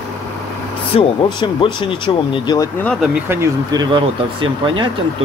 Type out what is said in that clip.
Все, в общем, больше ничего мне делать не надо. Механизм переворота всем понятен. То